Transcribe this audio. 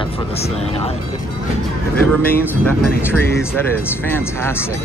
For this thing. If it remains with that many trees, that is fantastic.